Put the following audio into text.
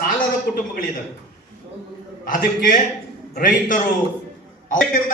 ಸಾಲದ ಕುಟುಂಬಗಳಿದ್ದಾವೆ. ಅದಕ್ಕೆ ರೈತರು.